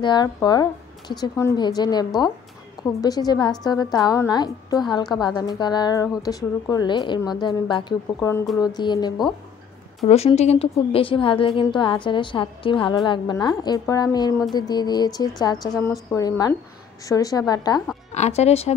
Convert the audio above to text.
দেওয়ার পর কিছুক্ষণ ভেজে নেব। খুব বেশি যে ভাজতে হবে তাও না, একটু হালকা বাদামি কালার হতে শুরু করলে এর মধ্যে আমি বাকি উপকরণগুলো দিয়ে নেব। রসুনটি কিন্তু খুব বেশি ভাজলে কিন্তু আচারের স্বাদটি ভালো লাগবে না। এরপর আমি এর মধ্যে দিয়ে দিয়েছি 4 চা চামচ পরিমাণ সরিষা বাটা। আচারের স্বাদ।